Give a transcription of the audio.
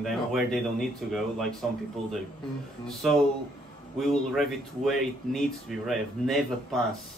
Them where they don't need to go, like some people do. So we will rev it where it needs to be revved, never pass.